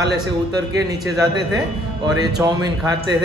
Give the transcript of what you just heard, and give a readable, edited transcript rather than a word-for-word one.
से उतर के नीचे जाते थे और ये चाउमीन खाते थे।